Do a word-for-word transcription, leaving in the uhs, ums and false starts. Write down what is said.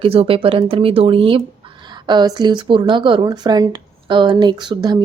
की झोपेपर्यंत मी दोन्ही स्लीव्ज पूर्ण करून फ्रंट नेकसुद्धा मी.